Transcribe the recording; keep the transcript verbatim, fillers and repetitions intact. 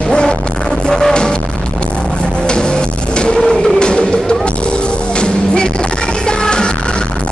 When I'm your